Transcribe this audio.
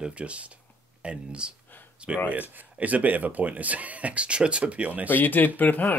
of just ends. It's a bit weird. It's a bit of a pointless extra, to be honest. But you did. But apparently.